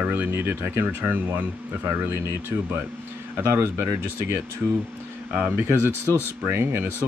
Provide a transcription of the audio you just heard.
I really need it. I can return one if I really need to, but I thought it was better just to get two, because it's still spring and it's still